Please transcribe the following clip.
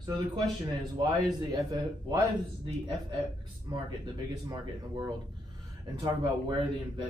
So the question is, why is the FX market the biggest market in the world? And talk about where the